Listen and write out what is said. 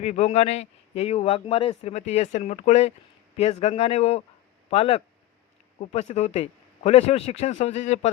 B Bongane, AU Waghmare, Shrimati SN Mutkule, PS Gangane व पालक उपस्थित होते. खोलेश्वर शिक्षण संस्थेचे.